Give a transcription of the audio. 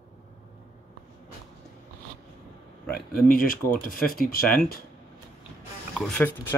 Right, let me just go to 50%. Go to 50%